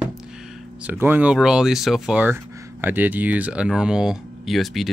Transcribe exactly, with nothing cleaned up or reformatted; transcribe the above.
So going over all these so far, I did use a normal U S B.